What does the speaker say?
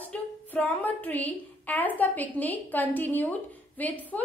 From a tree as the picnic continued with full.